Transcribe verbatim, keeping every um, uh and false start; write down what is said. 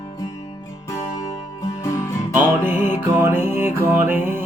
অনেক অনেক অনেক।